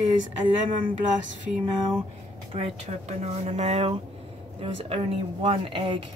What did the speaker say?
Is a lemon blast female bred to a banana male. There was only one egg.